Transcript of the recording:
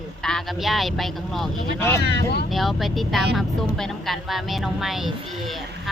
ตากับยายไปข้างนอกอีกเนาะ เดี๋ยวไปติดตามรับชมไปนำกันว่าแม่น้องใหม่สิ